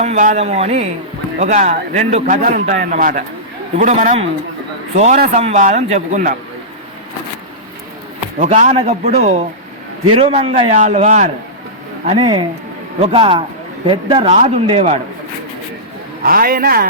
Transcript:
సంవాదము అని ఒక రెండు కథలు ఉంటాయన్నమాట. ఇప్పుడు మనం చోర సంవాదం చెప్పుకుందాం. ఒకానొకప్పుడు తిరుమంగయాళ్వార్ అనే ఒక పెద్ద రాజు ఉండేవాడు. ఆయన